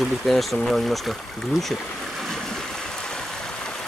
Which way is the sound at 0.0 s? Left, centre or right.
Centre.